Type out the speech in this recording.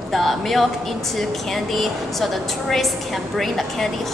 The milk into candy so the tourists can bring the candy.